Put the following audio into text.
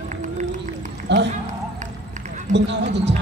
เอ้ย มึงเอาให้ถึงเช้า